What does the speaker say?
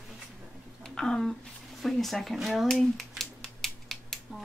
Wait a second, really?